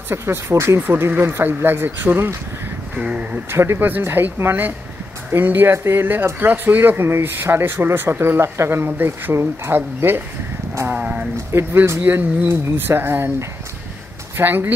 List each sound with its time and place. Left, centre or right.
0.1 s speech: right
3.0 s speech: right
3.4 s speech: right
3.8 s speech: right
10.9 s speech: right
11.5 s speech: right
14.3 s speech: right